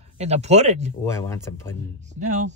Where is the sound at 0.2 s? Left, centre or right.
Centre.